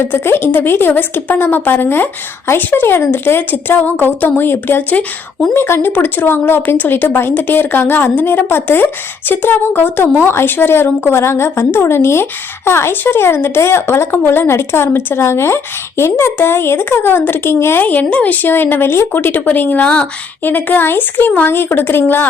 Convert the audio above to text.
இந்த வீடியோவை ஸ்கிப் பண்ணாமல் பாருங்கள். ஐஸ்வர்யா இருந்துட்டு சித்ராவும் கௌதமும் எப்படியாச்சும் உண்மை கண்டுபிடிச்சிருவாங்களோ அப்படின்னு சொல்லிட்டு பயந்துட்டே இருக்காங்க. அந்த நேரம் பார்த்து சித்ராவும் கௌதமும் ஐஸ்வர்யா ரூமுக்கு வராங்க. வந்த உடனே ஐஸ்வர்யா இருந்துட்டு வழக்கம் போல் நடிக்க ஆரம்பிச்சிடுறாங்க. என்னத்தை, எதுக்காக வந்திருக்கீங்க, என்ன விஷயம், என்னை வெளியே கூட்டிகிட்டு போகிறீங்களா, எனக்கு ஐஸ்கிரீம் வாங்கி கொடுக்குறீங்களா?